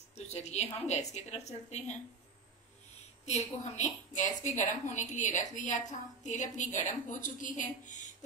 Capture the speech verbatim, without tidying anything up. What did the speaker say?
तो चलिए हम गैस की तरफ चलते हैं। तेल को हमने गैस पे गर्म होने के लिए रख दिया था। तेल अपनी गर्म हो चुकी है। तो।